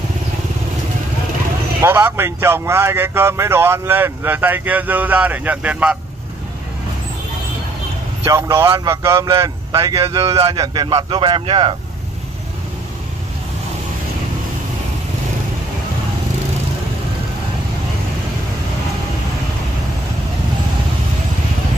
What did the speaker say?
Cô bác mình chồng hai cái cơm với đồ ăn lên, rồi tay kia dư ra để nhận tiền mặt. Chồng đồ ăn và cơm lên, tay kia dư ra nhận tiền mặt giúp em nhé.